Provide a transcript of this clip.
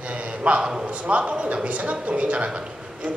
スマートフォンでは見せなくてもいいんじゃないかという。